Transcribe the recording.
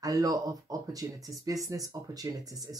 A lot of opportunities, business opportunities is